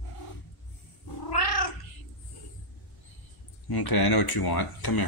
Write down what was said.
Okay, I know what you want. Come here.